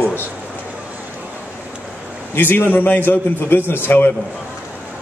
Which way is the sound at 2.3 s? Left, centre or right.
Left.